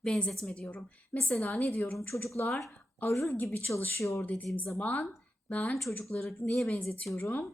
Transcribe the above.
Benzetme diyorum. Mesela ne diyorum? Çocuklar arı gibi çalışıyor dediğim zaman ben çocukları neye benzetiyorum?